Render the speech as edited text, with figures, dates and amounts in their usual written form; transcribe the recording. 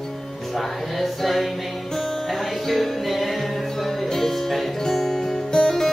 Try as I may, I could never explain.